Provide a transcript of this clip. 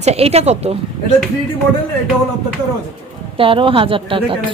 আচ্ছা, এটা কত? এটা 3D model, এটা হলো আপনার 13,000 টাকা। 13,000 টাকা।